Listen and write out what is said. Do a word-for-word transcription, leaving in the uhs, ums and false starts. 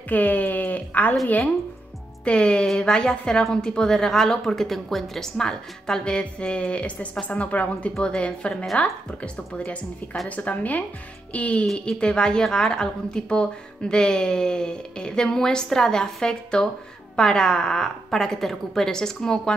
Que alguien te vaya a hacer algún tipo de regalo porque te encuentres mal. Tal vez eh, estés pasando por algún tipo de enfermedad, porque esto podría significar eso también, y, y te va a llegar algún tipo de, eh, de muestra de afecto para, para que te recuperes. Es como cuando